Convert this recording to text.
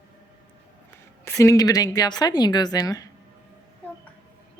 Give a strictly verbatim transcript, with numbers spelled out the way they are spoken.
Senin gibi renkli yapsaydın ya gözlerini. Yok.